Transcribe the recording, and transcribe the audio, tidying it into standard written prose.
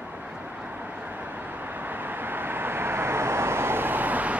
(no speech)